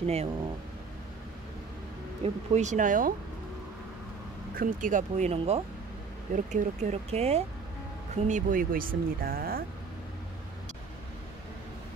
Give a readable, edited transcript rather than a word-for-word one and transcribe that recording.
네요. 여기 보이시나요? 금기가 보이는 거? 요렇게 요렇게 요렇게 금이 보이고 있습니다.